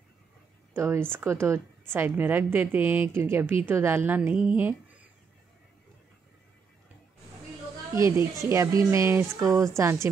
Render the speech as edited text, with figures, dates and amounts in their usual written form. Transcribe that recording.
तो इसको तो साइड में रख देते हैं क्योंकि अभी तो डालना नहीं है। ये देखिए अभी मैं इसको सांचे।